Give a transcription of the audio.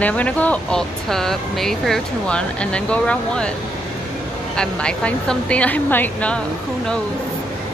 I'm gonna go Ulta, maybe Forever 21, and then go Round One. I might find something, I might not, who knows.